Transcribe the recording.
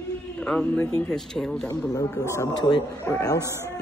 I'm linking his channel down below. Go sub to it or else.